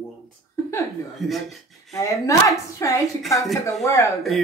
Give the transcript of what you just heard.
World. No, I'm not. I am not trying to conquer the world.